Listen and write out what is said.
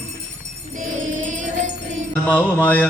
ആത്മാവുമായ.